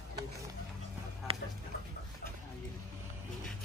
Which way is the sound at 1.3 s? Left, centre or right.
Centre.